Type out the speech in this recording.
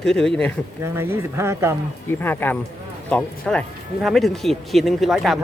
ถืออยู่เนี่ย ยางใน 25 กรัม 25 กรัมสองเท่าไหร่25ไม่ถึงขีด ขีดหนึ่งคือ100 กรัม